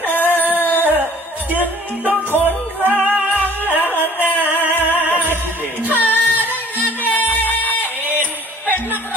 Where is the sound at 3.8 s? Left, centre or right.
Left.